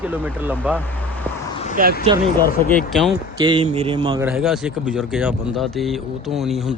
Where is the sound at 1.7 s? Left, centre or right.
Right.